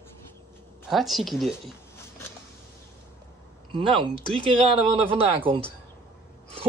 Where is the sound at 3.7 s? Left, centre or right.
Centre.